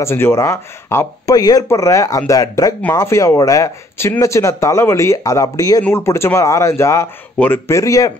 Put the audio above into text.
செஞ்சு வரான். அப்போ ஏற்படுற அந்த ட்ரக் மாஃபியாவோட சின்ன சின்ன தலைவலி அதை அப்படியே நூல் பிடிச்ச மாதிரி ஆராய்ஞ்சா ஒரு பெரிய